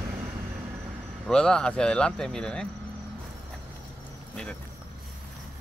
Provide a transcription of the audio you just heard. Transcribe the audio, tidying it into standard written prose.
Rueda hacia adelante, miren, Miren.